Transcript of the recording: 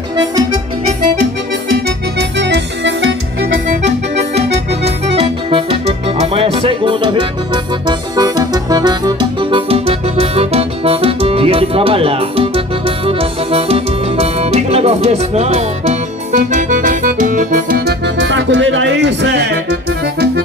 Amanhã é segunda, viu? Dia de trabalhar. Não diga um negócio desse não. Tá com medo aí, Zé?